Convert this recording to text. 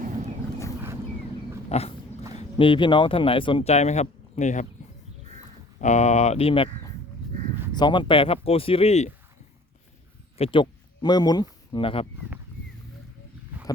อ่ะ มีพี่น้องท่านไหนสนใจไหมครับ นี่ครับ ดีแม็ก2008ครับโกซีรี กระจกมือหมุนนะครับ